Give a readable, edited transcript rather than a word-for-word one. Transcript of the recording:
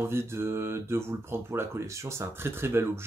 Envie de vous le prendre pour la collection, c'est un très très bel objet.